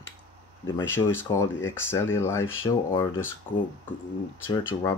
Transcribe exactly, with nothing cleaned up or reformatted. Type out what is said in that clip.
The, my show is called the Excel Live Show, or just go, go search Robert.